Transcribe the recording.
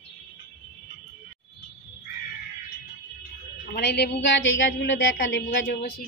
আমার এই লেবু গাছ, এই গাছগুলো দেখা, লেবু গাছও বসিয়ে।